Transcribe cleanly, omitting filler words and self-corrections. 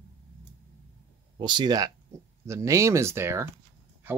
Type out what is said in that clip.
We'll see that the name is there.